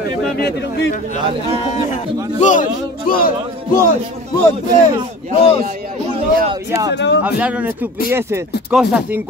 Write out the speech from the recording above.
Gol, gol, gol, gol, 3, 2, 1. Hablaron estupideces, cosas.